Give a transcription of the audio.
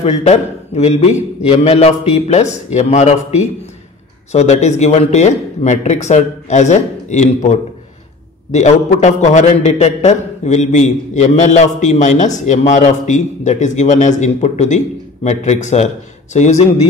Filter will be ML of t plus MR of t. So that is given to a matrixer as a input. The output of coherent detector will be ML of t minus MR of t, that is given as input to the matrixer. So using these